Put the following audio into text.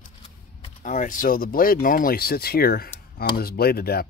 All right, so the blade normally sits here on this blade adapter.